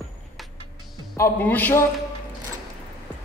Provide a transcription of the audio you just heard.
A bucha.